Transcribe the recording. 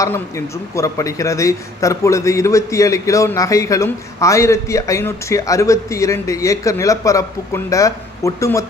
காரணம் என்றும் கூறப்படுகிறது. தற்பொழுது 27 கிலோ நகைகளும் 1562 ஏக்கர் நிலப்பரப்பு கொண்ட ஒட்டுமொத்த.